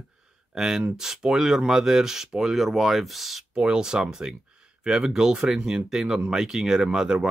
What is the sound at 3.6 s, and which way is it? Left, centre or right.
Speech, centre.